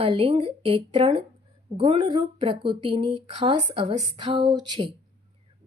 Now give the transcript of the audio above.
અલિંગ એ ત્રણ ગુણરૂપ પ્રકૃતિની ખાસ અવસ્થાઓ છે.